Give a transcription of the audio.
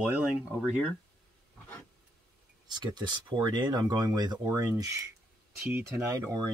Boiling over here. Let's get this poured in. I'm going with orange tea tonight,